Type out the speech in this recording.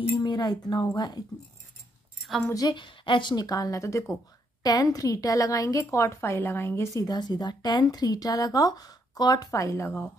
मेरा इतना होगा। अब मुझे एच निकालना है, तो देखो टेन थीटा लगाएंगे, कॉट फाई लगाएंगे, सीधा सीधा टेन थीटा लगाओ, कॉट फाई लगाओ।